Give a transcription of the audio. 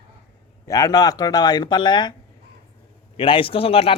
ఏడన్నావు? అక్కడ ఇనపల్లే. ఇక్కడ ఐస్ కోసం కొట్లాడు.